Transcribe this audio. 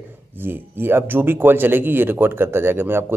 ये अब जो भी कॉल चलेगी ये रिकॉर्ड करता जाएगा। मैं आपको